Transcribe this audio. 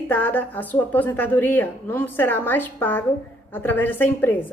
A sua aposentadoria não será mais pago através dessa empresa.